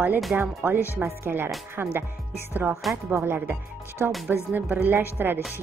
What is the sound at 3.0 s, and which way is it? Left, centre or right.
Speech, right.